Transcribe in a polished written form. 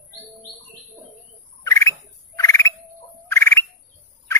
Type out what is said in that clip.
(no speech)